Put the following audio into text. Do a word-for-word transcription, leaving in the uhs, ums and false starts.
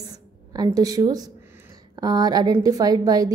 And tissues are identified by the.